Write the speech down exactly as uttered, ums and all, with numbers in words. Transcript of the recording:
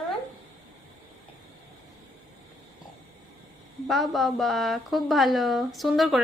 বা বাবা, খুব ভালো, সুন্দর করে।